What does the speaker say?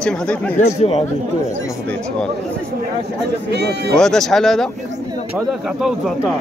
تيمحضيت نيت. ديال تيمحضيت. تيمحضيت تبارك. وهذا شحال هذا؟ هذاك عطاو 19.